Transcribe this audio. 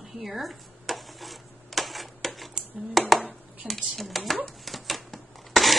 Here. And we will continue.